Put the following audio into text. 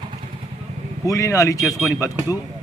కూలీనాలి చేసుకొని బతుకుతూ.